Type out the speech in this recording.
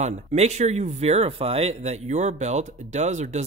Make sure you verify that your belt does or does